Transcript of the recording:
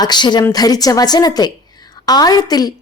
അക്ഷരം ധരിച്ച വചനത്തെ ആഴത്തിൽ.